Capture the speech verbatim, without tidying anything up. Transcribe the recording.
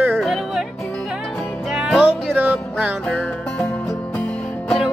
Let a working girl down. Oh, get up rounder. Let a